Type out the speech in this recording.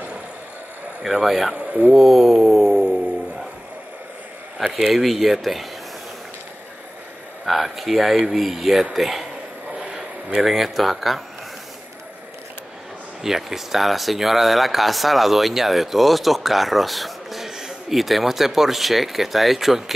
Mira para allá. ¡Wow! Aquí hay billete. Aquí hay billete. Miren estos acá. Y aquí está la señora de la casa, la dueña de todos estos carros. Y tenemos este Porsche que está hecho en